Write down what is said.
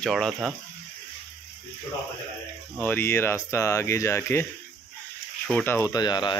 चौड़ा था और ये रास्ता आगे जाके छोटा होता जा रहा है।